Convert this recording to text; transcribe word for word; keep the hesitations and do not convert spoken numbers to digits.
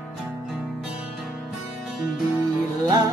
Bila.